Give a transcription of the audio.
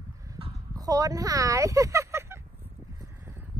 คนหาย